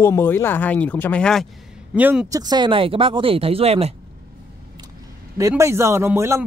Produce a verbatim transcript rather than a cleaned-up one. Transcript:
Mua mới là hai nghìn không trăm hai mươi hai. Nhưng chiếc xe này các bác có thể thấy giúp em này, đến bây giờ nó mới lăn.